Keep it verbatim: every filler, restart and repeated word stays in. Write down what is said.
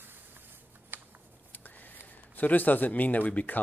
So this doesn't mean that we become